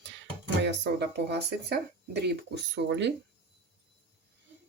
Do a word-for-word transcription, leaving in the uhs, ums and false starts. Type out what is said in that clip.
Моя сода погаситься, дрібку солі.